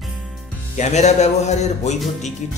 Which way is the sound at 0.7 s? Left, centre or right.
Centre.